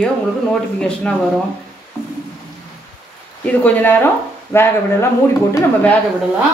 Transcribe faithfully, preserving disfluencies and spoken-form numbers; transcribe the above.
உங்களுக்கு நோட்டிஃபிகேஷனாக வரும். இது கொஞ்ச நேரம் வேக விடலாம். மூடி போட்டு நம்ம வேக விடலாம்.